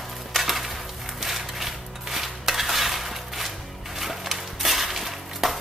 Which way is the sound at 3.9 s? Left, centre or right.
Centre.